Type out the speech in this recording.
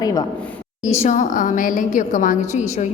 പറയുക. ഈശോ മേലങ്കിയൊക്കെ വാങ്ങിച്ചു. ഈശോയും.